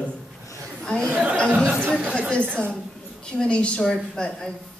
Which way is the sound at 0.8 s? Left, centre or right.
Centre.